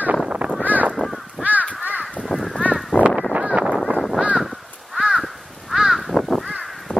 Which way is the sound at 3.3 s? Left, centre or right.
Right.